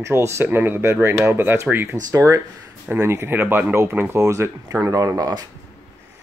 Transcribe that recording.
Control's sitting under the bed right now, but that's where you can store it, and then you can hit a button to open and close it, turn it on and off.